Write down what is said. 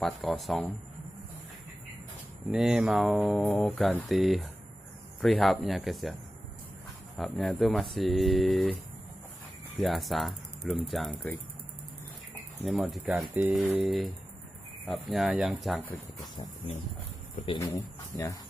40. Ini mau ganti free hubnya guys ya. Hubnya itu masih biasa, belum jangkrik. Ini mau diganti hubnya yang jangkrik guys ya. Ini seperti ini ya.